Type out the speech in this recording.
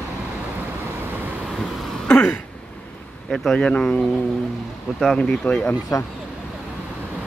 Ito, yan ang kung tawagin dito ay AMSA.